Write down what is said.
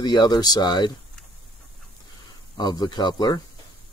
The other side of the coupler.